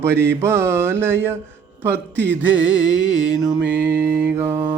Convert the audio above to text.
പരിപാലയ ഭക്തിധേനുമേകാ.